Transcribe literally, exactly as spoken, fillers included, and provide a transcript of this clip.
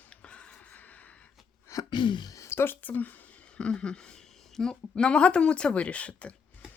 Тож, це, угу. Ну, намагатимуться вирішити.